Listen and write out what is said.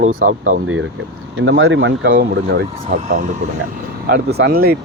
சாஃப்டாக வந்து இருக்குது. இந்த மாதிரி மண் கலவை முடிஞ்ச வரைக்கும் சாஃப்டாக வந்து கொடுங்க. அடுத்து சன்லைட்.